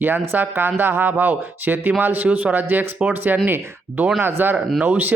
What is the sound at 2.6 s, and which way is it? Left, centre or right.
Speech, right.